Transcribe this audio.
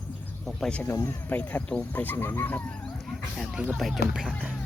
ออกไปสนมไปท่าตูมไปสนมนะครับ จากนี้ก็ไปจำพระ